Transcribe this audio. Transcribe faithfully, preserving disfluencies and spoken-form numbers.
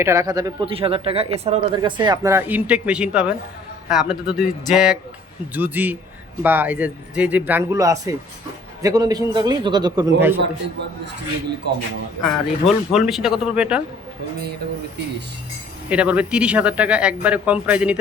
এটা রাখা যাবে পঁচিশ হাজার টাকা। এছাড়াও তাদের কাছে আপনারা ইনটেক মেশিন পাবেন। হ্যাঁ, আপনাদের যদি জ্যাক, জুজি বা এই যে যে যে ব্র্যান্ডগুলো আছে, যে কোনো মেশিন থাকলেই যোগাযোগ করবেন ভাইয়ের সাথে। এগুলি কমন আমার। আর এই হোল হোল মেশিনটা কত পড়বে এটা? এটা পড়বে তিরিশ। এটা পড়বে তিরিশ হাজার টাকা, একবারে কম প্রাইসে নিতে।